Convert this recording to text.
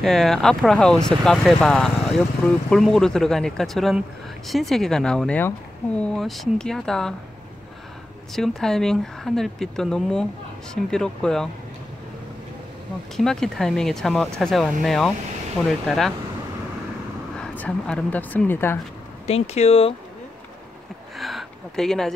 예, 오페라 하우스 카페 바 옆으로 골목으로 들어가니까 저런 신세계가 나오네요. 오, 신기하다. 지금 타이밍 하늘빛도 너무 신비롭고요. 기막힌 타이밍에 찾아왔네요. 오늘따라 참 아름답습니다. Thank you. 백인.